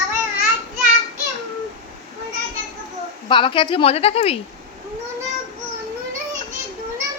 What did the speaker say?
বাবাকে আজকে মজা দেখাবি?